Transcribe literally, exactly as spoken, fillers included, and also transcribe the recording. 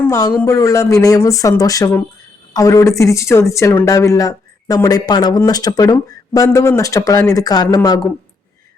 വാങ്ങുമ്പോഴുള്ള വിനയവും സന്തോഷവും അവരോട് തിരിച്ചു ചോദിച്ചാൽ ഉണ്ടാവില്ല. നമ്മുടെ പണവും നഷ്ടപ്പെടും, ബന്ധവും നഷ്ടപ്പെടാൻ ഇത് കാരണമാകും.